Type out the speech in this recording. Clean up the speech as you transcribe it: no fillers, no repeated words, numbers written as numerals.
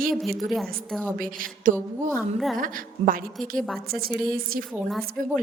ভেতরে আসতে হবে। তবুও আমরা বাড়ি থেকে বাচ্চা ছেড়ে এসেছি, ফোন আসবে বলে।